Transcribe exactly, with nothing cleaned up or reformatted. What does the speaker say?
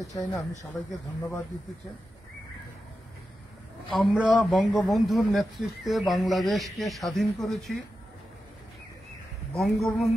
চাই না, আমি সবাইকে ধন্যবাদ দিতে চাই। আমরা বঙ্গবন্ধুর নেতৃত্বে বাংলাদেশকে স্বাধীন করেছি। বঙ্গবন্ধু।